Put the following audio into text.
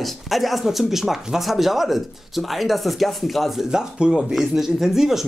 Also erstmal zum Geschmack. Was habe ich erwartet? Zum einen, dass das Gerstengras Saftpulver wesentlich intensiver schmeckt.